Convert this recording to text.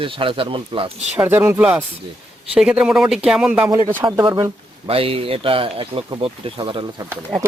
4.5 মণ plus. 4.5 মণ plus. জি। সেই ক্ষেত্রে মোটামুটি কেমন দাম হলে এটা ছাড়তে পারবেন? ভাই, এটা 1,32,000 হলে ছাড়তে পারবেন।